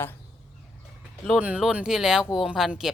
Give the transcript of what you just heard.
รุ่นที่แล้วครูอำพันธ์เก็บ